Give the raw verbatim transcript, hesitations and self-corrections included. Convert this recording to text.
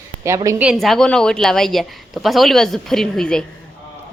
તે આપણે એમ કહીને જાગો ન હોય એટલા વાગ્યા તો પાછા ઓલી બાજુ ફરીને હુઈ જાય.